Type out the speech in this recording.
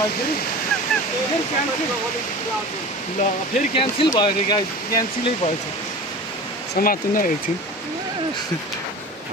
फेरि क्यान्सल। ल फेरि क्यान्सल भयो अरे गाइस, क्यान्सलै भएछ। समात्नु न एकछिन।